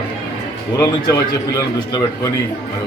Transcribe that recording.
Rural నుంచే వచ్చే పిల్లలను దృష్టిలో పెట్టుకొని మరి.